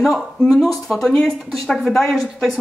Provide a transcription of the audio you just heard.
No mnóstwo, to nie jest, to się tak wydaje, że tutaj są